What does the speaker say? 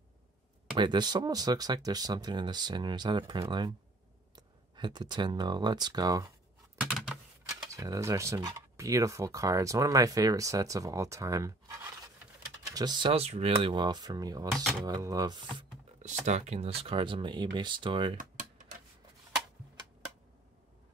Wait, this almost looks like there's something in the center. Is that a print line? Hit the 10 though. Let's go. So yeah, those are some beautiful cards. One of my favorite sets of all time. Just sells really well for me also. I love stocking those cards on my eBay store.